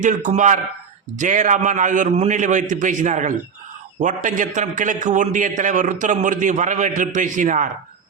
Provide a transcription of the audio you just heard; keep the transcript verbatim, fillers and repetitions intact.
செந்தில்குமார், ஜெயராமன் ஆகியோர் முன்னிலை வகித்து பேசினார்கள். ஒட்டன்சத்திரம் கிழக்கு ஒன்றிய தலைவர் ருத்ரமூர்த்தி வரவேற்று பேசினார்.